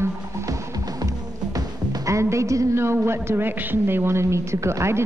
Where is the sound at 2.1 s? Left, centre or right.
Right.